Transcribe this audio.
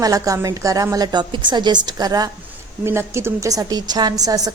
मला कमेंट करा, मला टॉपिक सजेस्ट करा. मी नक्की तुमच्यासाठी छानसं असं.